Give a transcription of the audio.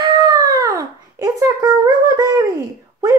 Ah! It's a gorilla baby! We